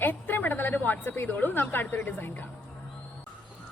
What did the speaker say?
എത്രയും പെട്ടെന്ന് വാട്സപ്പ് ചെയ്തോളൂ. നമുക്ക് അടുത്തൊരു ഡിസൈൻ കാണാം.